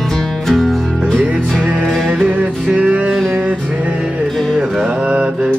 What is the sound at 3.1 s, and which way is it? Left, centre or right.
Music, centre.